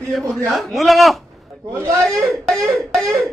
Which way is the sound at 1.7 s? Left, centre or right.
Right.